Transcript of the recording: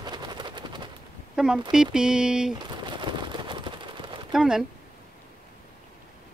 Come on, pee pee. Come on then.